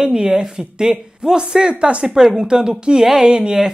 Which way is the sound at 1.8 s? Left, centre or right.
Right.